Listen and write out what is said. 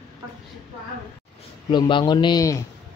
Belum bangun nih.